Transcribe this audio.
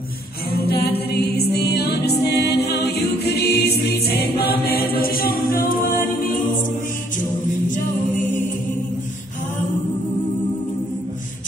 And I could easily understand how you could easily take my man, but you don't know what he means to me. Jolene, Jolene, how.